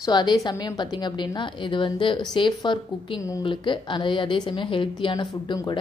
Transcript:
So அதே சமயம் பார்த்திங்க அப்படின்னா இது வந்து safe for cooking உங்களுக்கு, அதே சமயம் ஹெல்த்தியான ஃபுட்டும் கூட.